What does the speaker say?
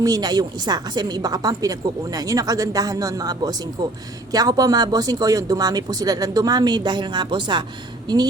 Humina yung isa kasi may iba ka pang pinagkukunan. Yun ang kagandahan nun, mga bossing ko. Kaya ako po, mga bossing ko, yun, dumami po sila ng dumami dahil nga po sa ini.